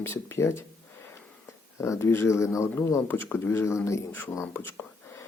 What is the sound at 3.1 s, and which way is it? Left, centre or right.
Speech, left.